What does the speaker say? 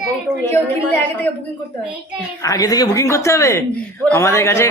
কেউ কিনলে আগে থেকে বুকিং করতে হয়। আগে থেকে বুকিং করতে হবে আমাদের কাছে।